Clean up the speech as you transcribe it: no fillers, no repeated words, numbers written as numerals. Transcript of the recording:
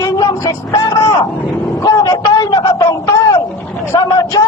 Inyong sistema kung ito'y nakatungtong sa.